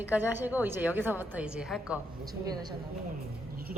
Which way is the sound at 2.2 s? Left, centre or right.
Centre.